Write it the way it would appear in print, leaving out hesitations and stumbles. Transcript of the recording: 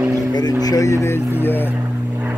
If I didn't show you, there's the